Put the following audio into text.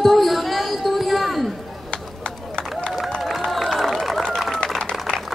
Ionel Durian.